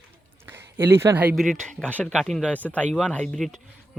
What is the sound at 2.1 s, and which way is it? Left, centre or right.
Speech, centre.